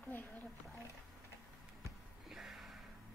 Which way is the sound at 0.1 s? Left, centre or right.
Left.